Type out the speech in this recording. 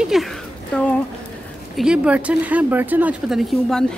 ठीक है, तो ये बर्तन है, बर्तन आज पता नहीं क्यों बंद।